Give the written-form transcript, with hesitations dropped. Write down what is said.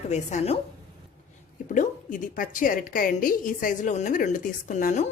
వేసాను. ఇప్పుడు ఇది పచ్చి అరటికాయ అండి. ఈ సైజులో ఉన్నవి 2 తీసుకున్నాను.